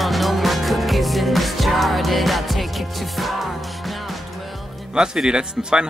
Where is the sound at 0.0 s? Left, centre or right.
Centre.